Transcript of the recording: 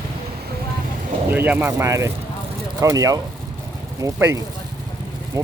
เยอะแยะมากมายเลย ข้าวเหนียว หมูปิ้ง